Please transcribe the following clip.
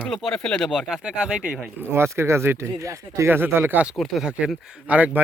এগুলো পরে ফেলে দেবো আর কি। আজকের কাজ এইটাই ভাই। ও, আজকের কাজ এটাই। ঠিক আছে, তাহলে কাজ করতে থাকেন। আরেক ভাই।